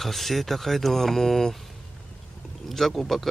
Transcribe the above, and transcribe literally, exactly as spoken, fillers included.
活性高いのはもう雑魚ばか。